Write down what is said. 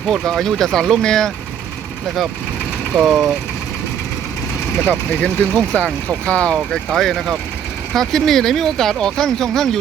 โพดก็อายุจะสั้นลงแน่ นะครับ ก็ นะครับให้เห็นถึงโครงสร้างคร่าวๆไกลๆนะครับ หากคลิปนี้ได้มีโอกาสออกทางช่องทาง